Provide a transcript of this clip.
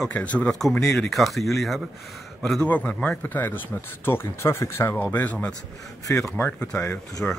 Oké, zullen we dat combineren, die krachten die jullie hebben? Maar dat doen we ook met marktpartijen. Dus met Talking Traffic zijn we al bezig met 40 marktpartijen te zorgen.